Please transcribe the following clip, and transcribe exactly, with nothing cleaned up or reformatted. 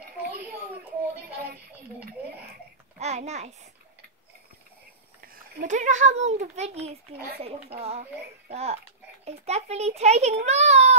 Before you were recording, I actually did this. Oh, nice. I don't know how long the video's been so far, but it's definitely taking long.